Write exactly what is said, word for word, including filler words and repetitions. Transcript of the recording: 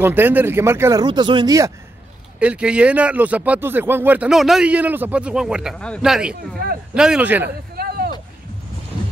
Contender, el que marca las rutas hoy en día. El que llena los zapatos de Juan Huerta. No, nadie llena los zapatos de Juan Huerta. Nadie. Nadie los llena.